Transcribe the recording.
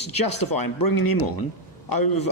Justifying bringing him on over.